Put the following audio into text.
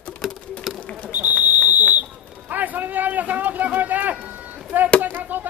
はい、それでは皆さん大きな声で絶対勝とう。